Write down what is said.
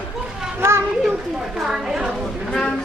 Mama, tu.